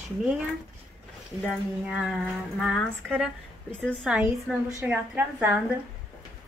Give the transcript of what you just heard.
Mochilinha e da minha máscara. Preciso sair, senão eu vou chegar atrasada.